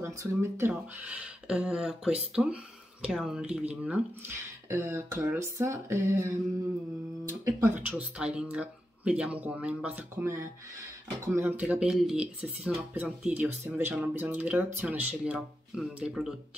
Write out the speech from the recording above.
Penso che metterò questo, che è un leave-in curls, e poi faccio lo styling. Vediamo come, in base a come sento i capelli, se si sono appesantiti o se invece hanno bisogno di idratazione, sceglierò dei prodotti.